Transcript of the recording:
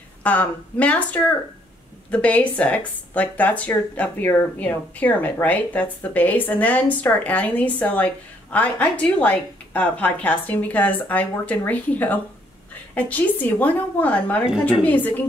Master the basics, like that's your, you know, pyramid, right? That's the base. And then start adding these. So like I do like podcasting because I worked in radio at GC 101, Modern Country Music in